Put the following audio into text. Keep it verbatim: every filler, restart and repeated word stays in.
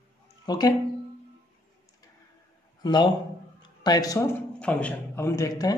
Okay, now types of function. अब हम देखते हैं।